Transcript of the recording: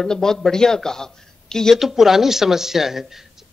ने बहुत बढ़िया कहा कि ये तो पुरानी समस्या है।